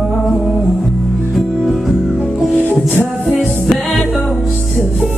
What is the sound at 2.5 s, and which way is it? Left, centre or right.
Music, left.